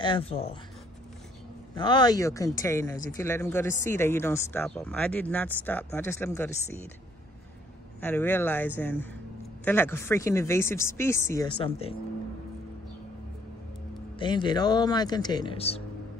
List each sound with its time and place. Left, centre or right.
0.0 s speech: centre
1.8 s speech: centre
8.0 s speech: centre
14.1 s speech: centre